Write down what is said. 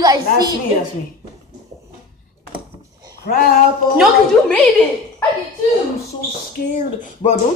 That's me, that's me. Crap. No, because you made it. I get two. I'm so scared. Bro, don't.